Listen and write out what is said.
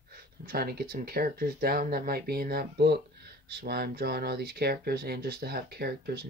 I'm trying to get some characters down that might be in that book. That's why I'm drawing all these characters, and just to have characters.